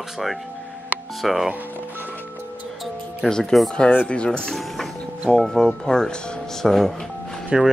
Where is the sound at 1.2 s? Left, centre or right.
Centre.